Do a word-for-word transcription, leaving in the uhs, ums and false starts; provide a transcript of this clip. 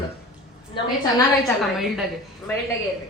ಏ, ಚೆನ್ನಾಗೈತಕ್ಕ ಮೈಲ್ಡಾಗೆ. ಮೈಲ್ಡಾಗೆ.